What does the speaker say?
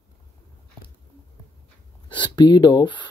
Speed of